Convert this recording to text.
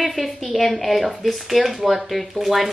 50 ml of distilled water to 1